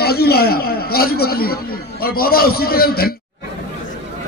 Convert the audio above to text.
काजू लाया, काजू कतली, और बाबा उसी तरह।